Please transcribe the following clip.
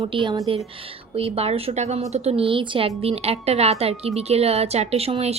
মোটামুটি আমাদের ওই 1200 টাকা মতো তো নিয়েইছে একদিন একটা রাত আর কি। বিকেল 4টের সময়।